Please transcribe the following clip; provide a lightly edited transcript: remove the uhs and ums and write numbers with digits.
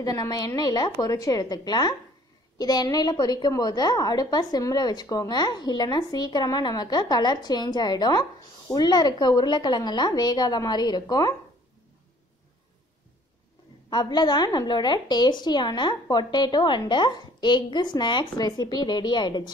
இதை நம்ம எண்ணெயில் பொரிச்சு எடுத்துக்கலாம். இதை எண்ணெயில் பொரிக்கும் போது அடுப்பை சிம்மில் வச்சுக்கோங்க, இல்லைன்னா சீக்கிரமாக நமக்கு கலர் சேஞ்ச் ஆகிடும். உள்ளே இருக்க உருளைக்கிழங்கெல்லாம் வேகாத மாதிரி இருக்கும். அவ்வளோதான், நம்மளோட டேஸ்டியான potato and egg snacks recipe ready ஆகிடுச்சு.